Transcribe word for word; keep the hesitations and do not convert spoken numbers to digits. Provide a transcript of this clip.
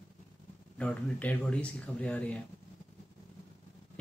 Dead bodies की खबरें आ रही हैं।